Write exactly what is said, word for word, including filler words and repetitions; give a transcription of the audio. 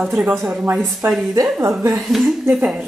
Altre cose ormai sparite, va bene, le perle.